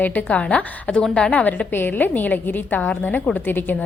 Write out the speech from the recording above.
കാണുക. അതുകൊണ്ടാണ് അവരുടെ പേരിൽ നീലഗിരി താർ തന്നെ കൊടുത്തിരിക്കുന്നത്.